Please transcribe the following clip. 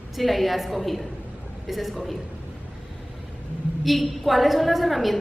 Si la idea escogida, es escogida. ¿Y cuáles son las herramientas?